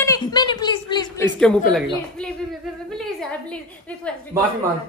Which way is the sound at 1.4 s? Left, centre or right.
Centre.